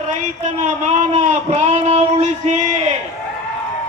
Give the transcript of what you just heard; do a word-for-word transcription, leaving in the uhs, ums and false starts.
ರೈತನ ಮಾನ ಪ್ರಾಣ ಉಳಿಸಿ.